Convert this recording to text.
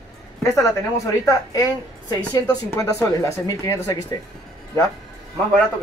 Esta la tenemos ahorita en 650 soles, la 6500 XT, ¿ya? Más barato que